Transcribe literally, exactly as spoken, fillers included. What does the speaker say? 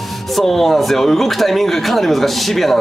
そうなんですよ。動くタイミングがかなり難しい、シビアなん。